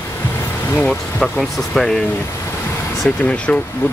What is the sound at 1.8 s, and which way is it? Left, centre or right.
Speech, centre.